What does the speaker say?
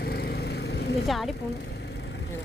ഇത് ചാടിപ്പോണു.